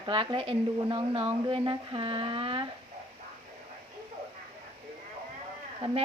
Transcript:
รักและเอ็นดูน้องๆด้วยนะคะ ถ้าแม่